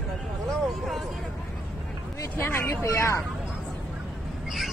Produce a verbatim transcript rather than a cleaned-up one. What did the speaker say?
因为天还没黑啊。